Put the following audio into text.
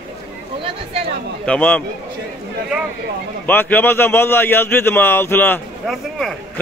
Ona da selam. Tamam. Bak Ramazan vallahi yazmadım ha altına. Yazdın mı?